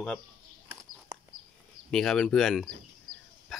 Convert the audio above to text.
ครับ นี่ครับเพื่อนๆ